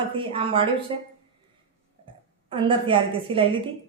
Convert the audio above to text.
આમ વાળ્યું છે, અંદરથી આ રીતે સિલાઈ લીધી.